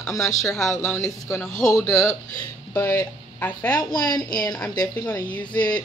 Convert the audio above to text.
I'm not sure how long this is going to hold up, but I found one and I'm definitely going to use it.